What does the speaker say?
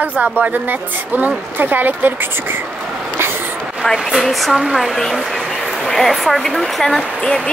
Güzel bu arada, net. Bunun tekerlekleri küçük. Ay, perişan haldeyim. Forbidden Planet diye bir